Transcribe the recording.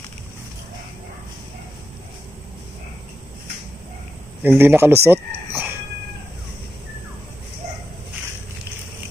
Hindi nakalusot.